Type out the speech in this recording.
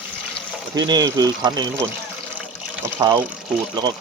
กะทินี่คือคั้นเองทุกคน มะพร้าวขูดแล้วก็